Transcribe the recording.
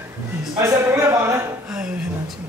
Mas é bom levar, né? Ai, Renatinho.